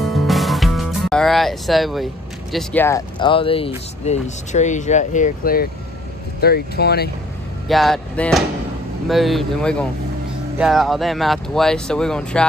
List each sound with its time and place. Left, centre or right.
0.0 s music: centre
2.5 s speech: centre; by 7.1 s left
7.6 s speech: centre